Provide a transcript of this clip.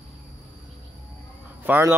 Fire in the